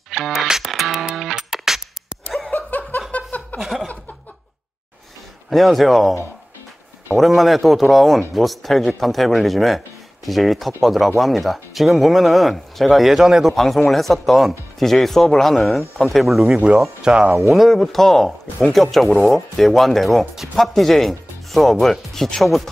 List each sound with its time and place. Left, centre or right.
0.1 s music: centre
2.5 s laughter: left
3.1 s a sound: left
5.5 s speech: centre
7.2 s speech: centre
13.6 s speech: centre
17.4 s speech: centre